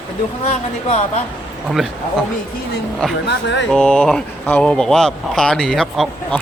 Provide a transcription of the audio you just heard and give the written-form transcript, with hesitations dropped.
ไปดูข้างล่างกันดีกว่าปะ เอาเลย โอ้มีอีกที่หนึ่งสวยมากเลย โอ้เอาบอกว่าพาหนีครับเอา